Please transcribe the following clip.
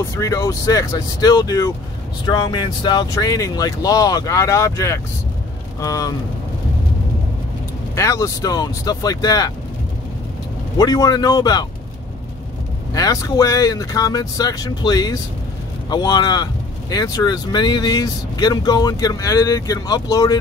03 to 06. I still do strongman style training like log, odd objects, Atlas stone, stuff like that. What do you want to know about? Ask away in the comments section, please. I want to answer as many of these, get them going, get them edited, get them uploaded.